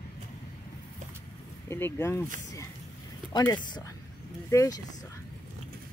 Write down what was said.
Elegância. Olha só, veja só.